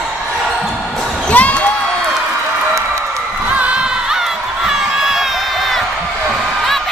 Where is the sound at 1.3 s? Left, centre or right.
Left.